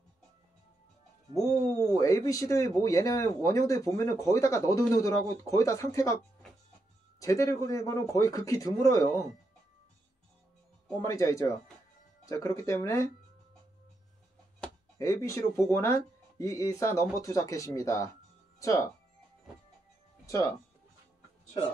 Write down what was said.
뭐 ABC들 뭐 얘네 원형들 보면은 거의 다가 너덜너덜하고 거의 다 상태가 제대로 된 거는 거의 극히 드물어요. 뭔 말인지 알죠? 자, 그렇기 때문에 ABC로 복원한 214 넘버 2 자켓입니다. 자.